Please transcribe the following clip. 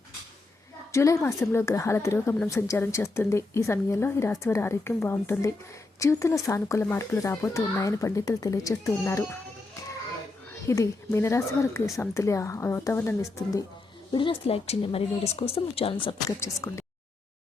July మాసంలో గ్రహాల తిరోగమనం సంచారం చేస్తుంది. ఈ సమయంలో ఈ రాశి వారి ఆరోగ్యం బాగుంటుంది. జీవితంలో సానుకూల మార్పులు రాబోతూ ఉన్నాయని పండితులు తెలియజేస్తూ ఉన్నారు. ఇది మీనరాశి వారికి సమతుల్య వాతావరణాన్ని ఇస్తుంది. వీడియోస్ లైక్ చేయండి. మరి వీడియోస్ కోసం ఛానల్ సబ్స్క్రైబ్ చేసుకోండి.